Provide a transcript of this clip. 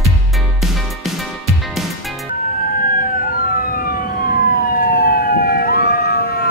(no speech)